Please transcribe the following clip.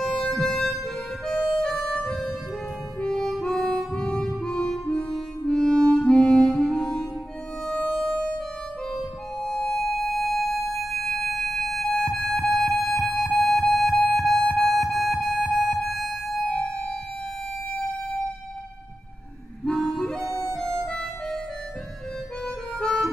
(no speech)